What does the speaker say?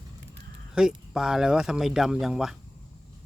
เฮ้ย ปลาอะไรวะทำไมดำยังวะ